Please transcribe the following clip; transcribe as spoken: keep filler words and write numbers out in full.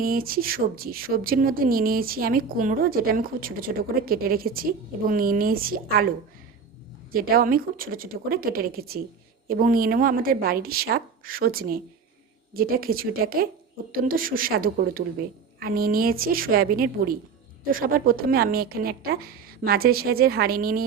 নিয়েছি সবজি। সবজির মধ্যে নিয়ে নিয়েছি আমি কুমড়ো, যেটা আমি খুব ছোটো ছোটো করে কেটে রেখেছি, এবং নিয়ে নিয়েছি আলু, যেটাও আমি খুব ছোটো ছোটো করে কেটে রেখেছি, এবং নিয়ে নেবো আমাদের বাড়ির শাক সজনে, যেটা খিচুড়িটাকে অত্যন্ত সুস্বাদু করে তুলবে। আর নিয়ে নিয়েছি সয়াবিনের বড়ি। তো সবার প্রথমে আমি এখানে একটা মাঝারি সাইজের হাঁড়ি নিয়ে নিয়ে।